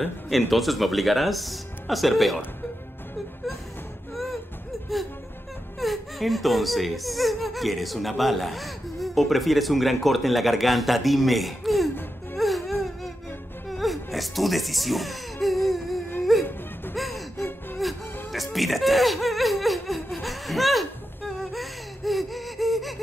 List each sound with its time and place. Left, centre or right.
0.0 s speech: centre
4.1 s a sound: centre
5.8 s speech: centre
12.4 s wail: centre
13.7 s music: centre
15.4 s a sound: centre
16.3 s whimper: centre
16.9 s music: centre
17.4 s gasp: left
18.3 s a sound: centre
21.4 s gasp: centre